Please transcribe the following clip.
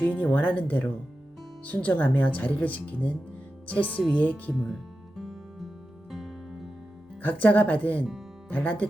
주인이 원하는 대로 순종하며 자리를 지키는 체스 위의 기물. 각자가 받은 달란트.